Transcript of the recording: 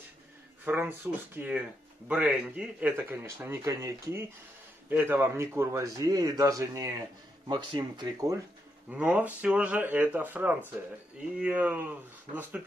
Французские бренди. Это, конечно, не коньяки, это вам не Курвуазье и даже не Максим Криколь. Но все же это Франция. И наступил.